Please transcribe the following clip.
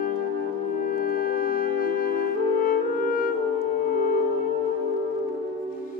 (no speech)